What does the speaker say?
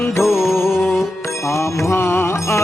बांधो आम्हा.